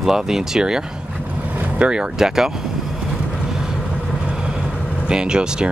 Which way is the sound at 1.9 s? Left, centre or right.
Centre.